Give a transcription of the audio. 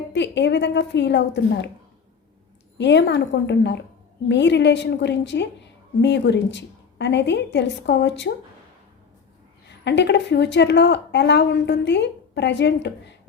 వ్యక్తి ఏ విధంగా ఫీల్ అవుతున్నారు, ఏమనుకుంటున్నారు మీ రిలేషన్ గురించి, మీ గురించి అనేది తెలుసుకోవచ్చు. అంటే ఇక్కడ ఫ్యూచర్లో ఎలా ఉంటుంది, ప్రజెంట్.